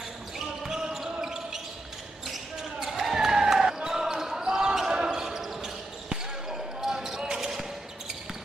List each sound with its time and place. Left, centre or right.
0.7 s basketball bounce: centre
2.8 s basketball bounce: centre